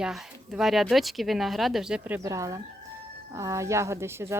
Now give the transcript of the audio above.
Я два рядочки винограду вже прибрала. А ягоди ще.